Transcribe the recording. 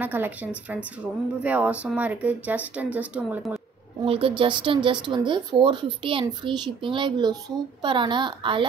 Collections friends, ரொம்பவே ஆசமாக இருக்குது. Just and just உங்களுக்கு just and just வந்து 450 அண்ட் ஃப்ரீ ஷிப்பிங்கில் இவ்வளோ சூப்பரான.